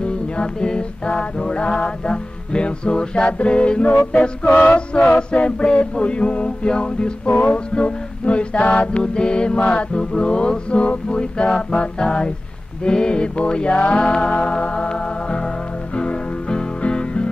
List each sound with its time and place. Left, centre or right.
0.0 s music: left
3.3 s mantra: left
4.5 s a sound: left
4.7 s mantra: left
7.5 s music: left
9.9 s mantra: left
14.3 s music: left